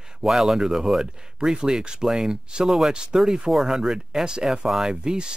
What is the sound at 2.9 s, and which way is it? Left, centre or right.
Speech, right.